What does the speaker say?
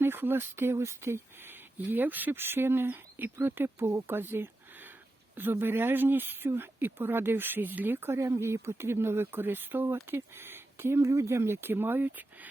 Властивостей є в шипшини і протипокази. З обережністю і порадившись з лікарем, її потрібно використовувати тим людям, які мають